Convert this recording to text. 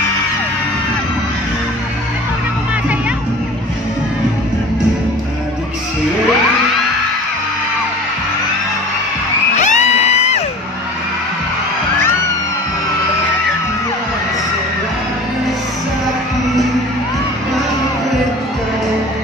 Adik sa'yo.